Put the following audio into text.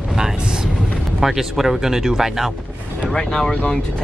Nice. Marcus, what are we gonna do right now? Right now we're going to